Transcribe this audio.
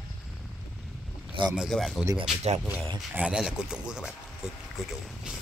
Rồi mời các bạn cùng đi vào bên trong các bạn. À, đây là cô chủ của các bạn, cô chủ.